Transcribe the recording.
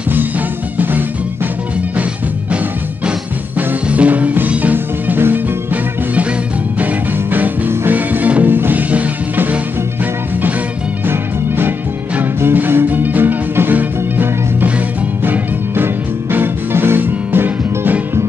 (no speech)